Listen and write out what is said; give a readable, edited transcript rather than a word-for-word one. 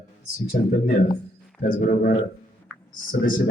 शिक्षण तज्ज्ञ, त्याचबरोबर सदस्य.